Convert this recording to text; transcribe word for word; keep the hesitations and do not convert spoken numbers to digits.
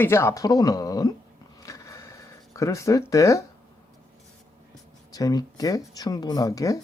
이제 앞으로는 글을 쓸 때 재밌게 충분하게.